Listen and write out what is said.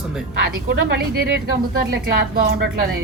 అది కూడా మళ్ళీ ఇదే రేటుకి అమ్ముతారులే, క్లాత్ బాగుండట్లే.